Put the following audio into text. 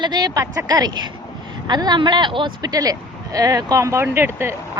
പച്ചക്കറി, അത് നമ്മളെ ഹോസ്പിറ്റല് കോമ്പൗണ്ടിന്റെ അടുത്ത്.